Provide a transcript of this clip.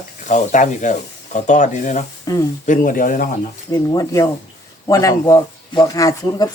เขาตามอีกก็เขาต่อกันดีเลยเนาะ อืม เป็นงวดเดียวเลยเนาะหันเนาะ เป็นงวดเดียววันนั้นบอก50กับ